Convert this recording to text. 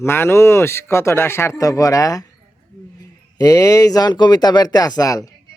মানুষ কতটা স্বার্থপর। এই যখন কবিতা বেড়তে আসাল।